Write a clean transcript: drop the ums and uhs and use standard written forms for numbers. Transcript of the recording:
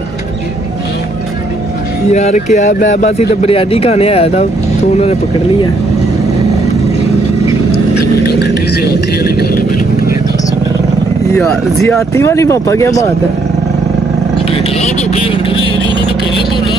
यार क्या, मैं बस इधर बिरयानी खाने आया था तो उन्होंने पकड़ लिया। यार ज्यादती वाली पापा क्या बात है। बेटा अभी अंडर एज, उन्होंने पहले बोला।